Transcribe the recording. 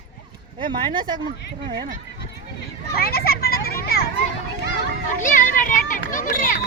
ಏ, ಮೈನಸ್ ಯಾಕೆ ಮಾಡ್ತೀರ ಏನು?